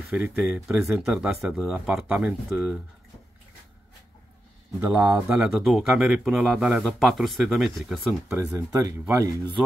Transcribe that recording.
Diferite prezentări de-astea de apartament, de la d-alea de două camere până la d-alea de 400 de metri, că sunt prezentări, vai, zone.